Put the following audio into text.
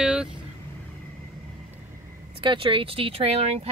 It's got your HD trailering